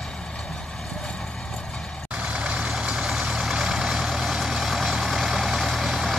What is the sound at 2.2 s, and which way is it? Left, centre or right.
Vehicle, centre.